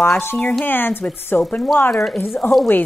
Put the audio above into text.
Washing your hands with soap and water is always